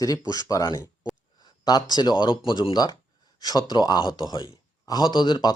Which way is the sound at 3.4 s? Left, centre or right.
Left.